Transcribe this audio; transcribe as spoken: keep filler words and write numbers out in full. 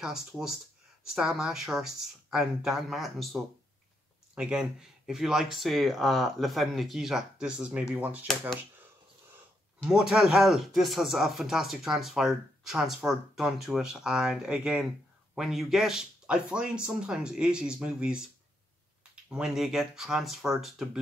Podcast host Sam Ashurst and Dan Martin. So again, if you like, say, uh, La Femme Nikita, this is maybe one to check out. Motel Hell, this has a fantastic transfer transfer done to it. And again, when you get, I find sometimes eighties movies, when they get transferred to